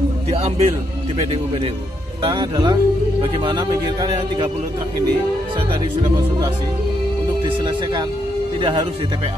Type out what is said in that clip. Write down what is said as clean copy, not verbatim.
Diambil di PDU-PDU. Kita adalah bagaimana memikirkan yang 30 truk ini, saya tadi sudah konsultasi untuk diselesaikan, tidak harus di TPA.